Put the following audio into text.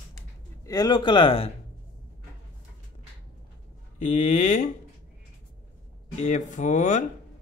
Yellow color. A for.